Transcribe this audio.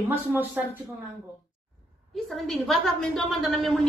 Masumasu sara tiko ga qo. Isa Radini, vakacava me dua mada na memuni